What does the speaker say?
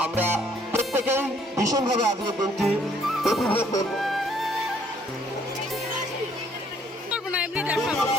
আমরা প্রত্যেকেই ভীষণভাবে আজকের দিনটি উপভোগ করব। করবো না, এমনি দেখাবো।